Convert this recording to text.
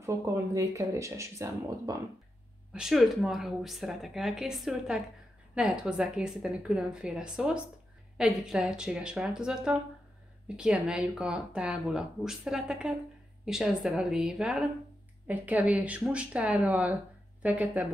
Fokon, légkeveréses üzemmódban. A sült marhahús szeletek elkészültek, lehet hozzá készíteni különféle szószt. Egyik lehetséges változata, hogy kiemeljük a tálból a hússzeleteket, és ezzel a lével, egy kevés mustárral, fekete